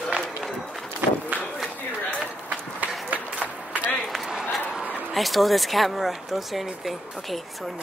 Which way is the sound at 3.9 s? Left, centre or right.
Centre.